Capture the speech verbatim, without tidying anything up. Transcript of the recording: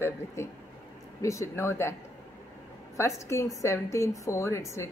Everything. We should know that. First Kings seventeen four, it's written.